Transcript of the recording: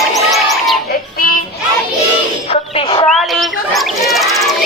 একটি শক্তিশালী।